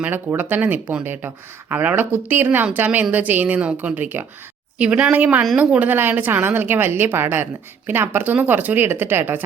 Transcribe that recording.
അമ്മയുടെ കൂടെ തന്നെ നിൽപ്പുണ്ട് കേട്ടോ. അവളവിടെ കുത്തിയിരുന്ന് അമ്ചാമ്മ എന്തോ ചെയ്യുന്നതെന്ന് നോക്കിക്കൊണ്ടിരിക്കുക. ഇവിടെ ആണെങ്കിൽ മണ്ണ് കൂടുതലായതുകൊണ്ട് ചാണകം തളിക്കാൻ വലിയ പാടായിരുന്നു. പിന്നെ അപ്പുറത്തുനിന്ന് കുറച്ചുകൂടി എടുത്തിട്ടാട്ടോ.